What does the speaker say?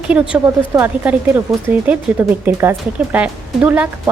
উচ্চপদস্থ আধিকারিকদের উপস্থিতিতে ধৃত ব্যক্তির কাছ থেকে প্রায় 2,50,000।